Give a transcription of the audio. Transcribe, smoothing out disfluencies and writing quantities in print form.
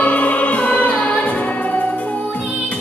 祝福你。